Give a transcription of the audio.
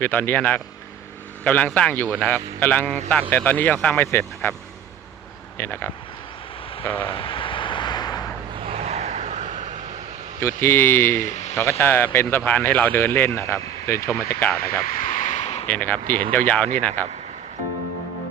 คือตอนนี้นะ กำลังสร้างอยู่นะครับกำลังสร้างแต่ตอนนี้ยังสร้างไม่เสร็จนะครับ เนี่ยนะครับ ก็ จุดที่เขาก็จะเป็นสะพานให้เราเดินเล่นนะครับ เดินชมบรรยากาศนะครับ เนี่ยนะครับ ที่เห็นยาวๆนี่นะครับ